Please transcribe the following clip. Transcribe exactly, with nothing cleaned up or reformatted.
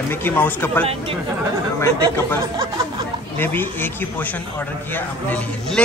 Mickey Mouse couple, romantic couple ने भी एक ही पोर्शन ऑर्डर किया अपने लिए।